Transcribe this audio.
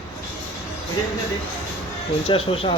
কোনच्या শোষা।